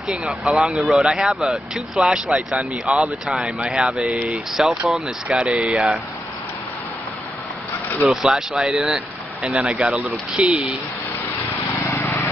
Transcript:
Along the road, I have two flashlights on me all the time. I have a cell phone that's got a little flashlight in it, and then I got a little key.